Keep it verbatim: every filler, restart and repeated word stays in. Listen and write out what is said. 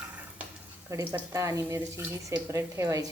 कढीपत्ता आणि मिरची ही सेपरेट ठेवायची.